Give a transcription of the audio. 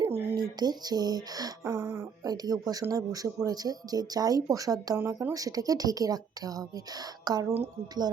নিতে যে এদিকে উপাসনায় বসে পড়েছে যে যাই প্রসাদ দাও না কেন সেটাকে ঢেকে রাখতে হবে, কারণ উতলা।